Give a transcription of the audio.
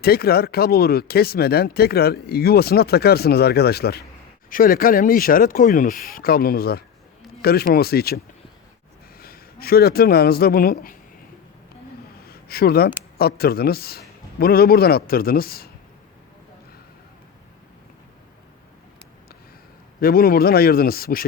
Tekrar kabloları kesmeden tekrar yuvasına takarsınız arkadaşlar. Şöyle kalemle işaret koydunuz kablonuza. Karışmaması için. Şöyle tırnağınızla bunu şuradan attırdınız. Bunu da buradan attırdınız. Ve bunu buradan ayırdınız bu şekilde.